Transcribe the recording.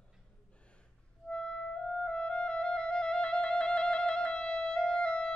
(no speech)